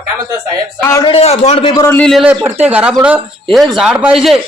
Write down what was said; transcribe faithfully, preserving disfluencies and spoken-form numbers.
काय म्हणतात साहेब? Already bond पेपरवर लिहिलेलं आहे, प्रत्येक घरापुढं एक झाड पाहिजे.